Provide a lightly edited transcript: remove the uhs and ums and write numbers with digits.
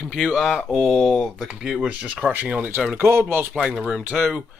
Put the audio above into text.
Computer, or the computer was just crashing on its own accord whilst playing The Room 2.